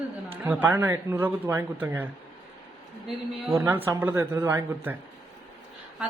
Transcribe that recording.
அந்த பையனை 800 ரூவா கொடுத்து வாங்கி கொடுத்தேங்க. தெரியுமையோ? ஒரு நாள் சம்பளத்தை எடுத்துட்டு வந்து வாங்கி கொடுத்தேன்.